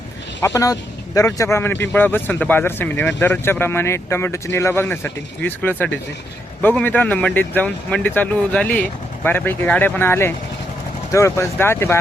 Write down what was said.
आपण आहोत दररोजच्या प्रमाणे पिंपळगाव बसवंत बाजार समितीमध्ये दररोजच्या प्रमाणे टोमॅटोचे निलाव बघण्यासाठी 20 किलोसाठीचे. बघू मित्रांनो, मंडीत जाऊन. मंडी चालू झाली, बऱ्यापैकी गाड्या पण आल्या, जवळपास 10 ते 12.